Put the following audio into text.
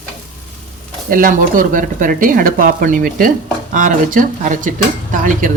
எல்லாம் போட்டு ஒரு பெரட்டு பெரட்டி அடுப்பு ஆஃப் பண்ணி விட்டு ஆற வச்சு அரைச்சிட்டு தாளிக்கிறது.